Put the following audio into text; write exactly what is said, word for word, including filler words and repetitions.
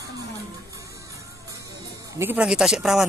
Niki perang kita sik perawan.